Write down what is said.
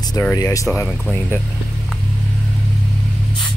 It's dirty. I still haven't cleaned it.